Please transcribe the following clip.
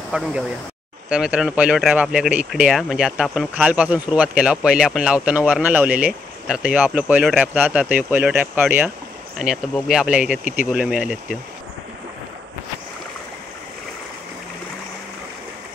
काढून घेऊया. तर मित्रांनो, पहिलं ट्रॅप आपल्याकडे इकडे आहे. म्हणजे आता आपण खालपासून सुरुवात केला, पहिले आपण लावताना वरणा लावलेले. तर आता ह्यो आपलं पहिलं ट्रॅपचा, तर आता ह्यो पहिलं ट्रॅप काढूया आणि आता बघूया आपल्या ह्याच्यात किती कुर्ले मिळालेत ते.